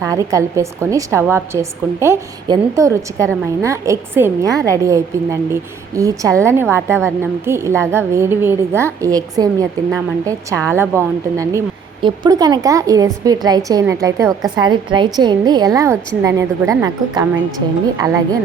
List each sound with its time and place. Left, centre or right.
0.0 s a woman's voice: centre